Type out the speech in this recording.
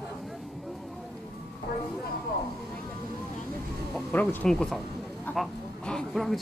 あ、洞口朋子さん。あ、洞口。